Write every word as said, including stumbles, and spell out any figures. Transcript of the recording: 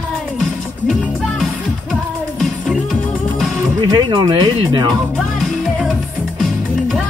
Took me by surprise, it's you. Don't be hating on the eighties now. Nobody else.